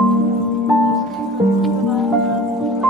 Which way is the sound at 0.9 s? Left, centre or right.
Centre.